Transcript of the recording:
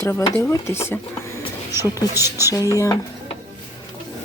Треба дивитися, що тут ще є.